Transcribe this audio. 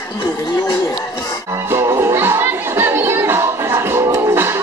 Moving your wings.